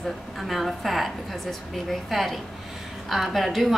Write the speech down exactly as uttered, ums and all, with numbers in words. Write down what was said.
The amount of fat, because this would be very fatty. Uh, but I do want